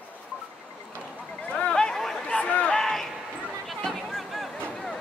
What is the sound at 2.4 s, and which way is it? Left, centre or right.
Crowd, left.